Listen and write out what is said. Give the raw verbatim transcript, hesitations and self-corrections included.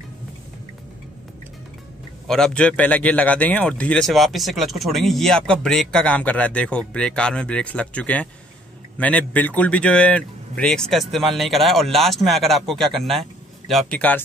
और अब जो है पहला गियर लगा देंगे और धीरे से वापस से क्लच को छोड़ेंगे। ये आपका ब्रेक का काम कर रहा है। देखो ब्रेक, कार में ब्रेक्स लग चुके हैं। मैंने बिल्कुल भी जो है ब्रेक्स का इस्तेमाल नहीं करा है। और लास्ट में आकर आपको क्या करना है, जब आपकी कार।